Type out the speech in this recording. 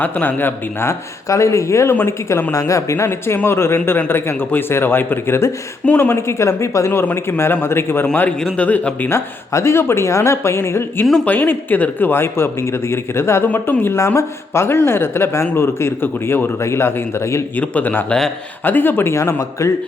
மாற்றினாங்க அப்படின்னா காலையில் 7 மணிக்கு கிளம்புனாங்க அப்படின்னா நிச்சயமாக ஒரு 2, 2:30க்கு அங்கே போய் சேர வாய்ப்பு இருக்கிறது. 3 மணிக்கு கிளம்பி 11 மணிக்கு மேலே மதுரைக்கு வர மாதிரி இருந்தது அப்படின்னா அதிகப்படியான பயணிகள் இன்னும் பயணிக்கிறதற்கு வாய்ப்பு அப்படிங்கிறது இருக்கிறது. அது மட்டும் இல்லாமல் பகல் நேரத்தில் பெங்களூருக்கு இருக்கக்கூடிய ஒரு ரயிலாக இந்த ரயில் இருப்பதனால அதிகப்படியான மக்கள்